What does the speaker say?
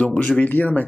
Donc je vais lire maintenant.